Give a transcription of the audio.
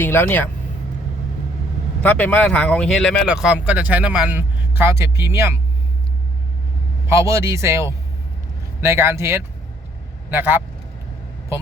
ริงๆแล้วเนี่ย ถ้าเป็นมาตรฐานของ h และ m a c com ก็จะใช้น้ำมัน Caltex Premium Power Diesel ในการ test นะครับ ผม